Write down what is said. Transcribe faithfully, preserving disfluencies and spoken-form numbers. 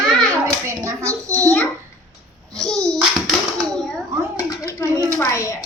เล่นไม่เป็นนะคะ สีเขียว สีเขียว อ๋อมันมีไฟอ่ะ